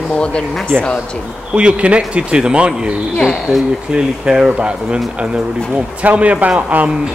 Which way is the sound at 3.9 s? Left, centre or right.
Centre.